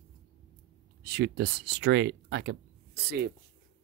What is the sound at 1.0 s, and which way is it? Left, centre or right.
Speech, right.